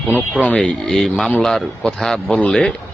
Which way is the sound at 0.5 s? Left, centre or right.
Centre.